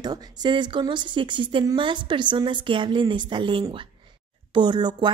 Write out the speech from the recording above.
Se desconoce si existen más personas que hablen esta lengua, por lo cual.